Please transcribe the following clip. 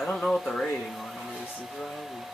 I don't know what the rating on it is.